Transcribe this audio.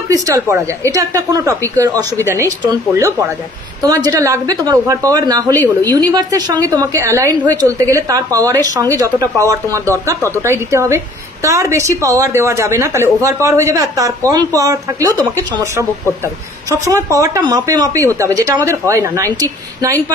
Crystal পরা যায়, এটা একটা কোনো টপিকের অসুবিধা নেই, স্টোন পড়লেও পরা যায়। তোমার যেটা লাগবে, তোমার ওভার পাওয়ার না হলেই হলো। ইউনিভার্সের সঙ্গে তোমাকে অ্যালাইন্ড হয়ে চলতে গেলে তার পাওয়ারের সঙ্গে যতটা পাওয়ার তোমার দরকার ততটাই দিতে হবে, তার বেশি পাওয়ার দেওয়া যাবে না, তাহলে ওভার পাওয়ার হয়ে যাবে। আর তার কম পাওয়ার থাকলেও তোমাকে সমস্যা ভোগ করতে হবে। সবসময় পাওয়ারটা মাপে মাপেই হতে হবে, যেটা আমাদের হয় না। 99।